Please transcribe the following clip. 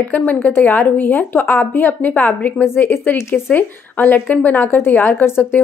लटकन बनकर तैयार हुई है। तो आप भी अपने फैब्रिक में से इस तरीके से लटकन बनाकर तैयार कर सकते हो।